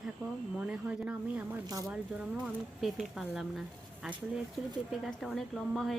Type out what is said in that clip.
থাকো, মনে হয় যেন আমি আমার বাবার জন্মেও আমি পেঁপে পারলাম না। আসলে অ্যাকচুয়ালি পেঁপে গাছটা অনেক লম্বা হয়ে।